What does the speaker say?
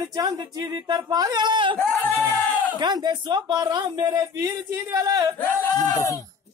चंद जी दी तरफा कहंदे शोभा राम मेरे वीर जी दे।